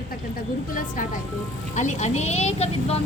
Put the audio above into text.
ಇರ್ತಕ್ಕಂಥ ಗುರುಕುಲ ಸ್ಟಾರ್ಟ್ ಆಯಿತು. ಅಲ್ಲಿ ಅನೇಕ ವಿದ್ವಾಂಸ.